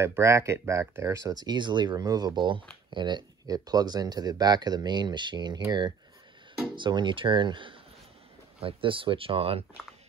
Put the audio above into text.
A bracket back there, so it's easily removable, and it plugs into the back of the main machine here. So when you turn like this switch on,